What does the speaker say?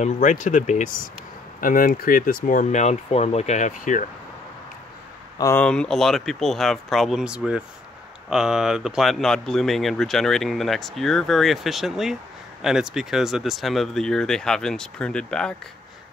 Right to the base, and then create this more mound form like I have here. A lot of people have problems with the plant not blooming and regenerating the next year very efficiently, and it's because at this time of the year they haven't pruned it back.